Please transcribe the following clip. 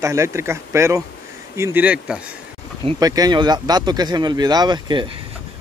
Eléctricas, pero indirectas. Un pequeño dato que se me olvidaba es que